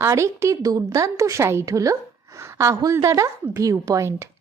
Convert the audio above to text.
আরেকটি দুর্দান্ত সাইট হল আহুলদারা ভিউ পয়েন্ট।